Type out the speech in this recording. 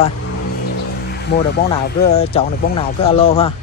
Mua được món nào cứ chọn được món nào cứ alo ha.